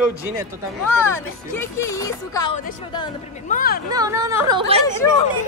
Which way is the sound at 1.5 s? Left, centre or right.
Centre.